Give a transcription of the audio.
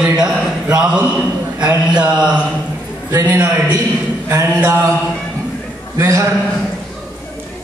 Leader Rahul and Renina Reddy and Mehar.